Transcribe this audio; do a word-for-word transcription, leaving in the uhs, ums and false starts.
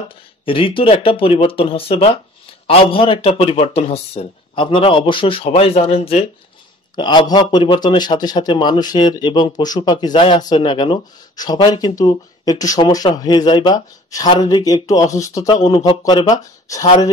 ঋতুর একটা পরিবর্তন হচ্ছে বা আবহাওয়ার একটা পরিবর্তন হচ্ছে। আপনারা অবশ্যই সবাই জানেন যে আবহাওয়া পরিবর্তনের সাথে সাথে মানুষের এবং পশু পাখি যাই আছে না কেন সবাই কিন্তু একটু সমস্যা হয়ে যায় বা শারীরিক একটু অসুস্থতা অনুভব করে বা শারীরিক।